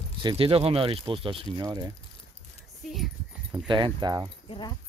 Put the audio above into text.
Sentito come ho risposto al signore? Sì. Contenta? Grazie.